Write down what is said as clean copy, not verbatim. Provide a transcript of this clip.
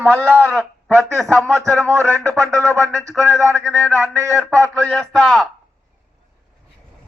మళ్ళా ప్రతి సంవత్సరము రెండు పంటలు పండించుకునే దానికి నేను అన్ని ఏర్పాట్లు చేస్తా.